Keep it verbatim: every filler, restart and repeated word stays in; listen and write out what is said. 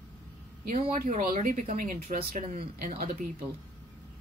You know what? You're already becoming interested in, in other people.